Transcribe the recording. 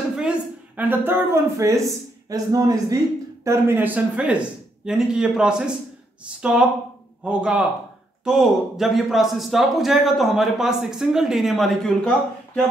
Phase and the third one phase is known as the termination phase, यानी कि ये process stop होगा। तो जब ये प्रोसेस स्टॉप हो जाएगा तो हमारे पास एक single DNA molecule का क्या